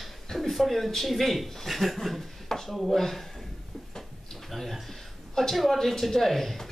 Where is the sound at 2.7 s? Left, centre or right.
Centre.